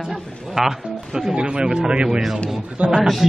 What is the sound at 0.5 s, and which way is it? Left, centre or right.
Speech, centre.